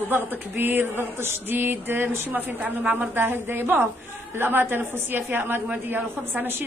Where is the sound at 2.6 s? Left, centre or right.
Right.